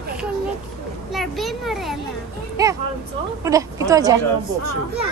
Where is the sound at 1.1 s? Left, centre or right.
Centre.